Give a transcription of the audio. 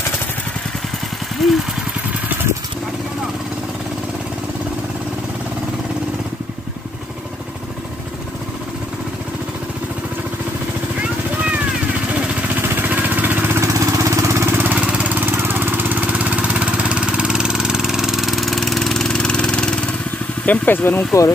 Kempes ban muko tu.